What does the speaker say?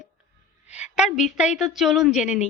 তার বিস্তারিত চলুন জেনে নিই।